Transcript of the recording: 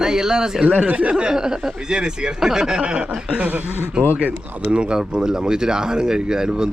എല്ലാ രസികരും. വിജയ രസികർ. ഓക്കെ, അതൊന്നും കുഴപ്പമൊന്നുമില്ല. നമുക്ക് ഇച്ചിരി ആഹാരം കഴിക്കുക, അതിനിപ്പം.